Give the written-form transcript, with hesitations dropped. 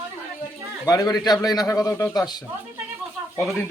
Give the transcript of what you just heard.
বাড়ি বাড়ি tap line আসার কথা, ওটাও তো আসছে। কতদিন?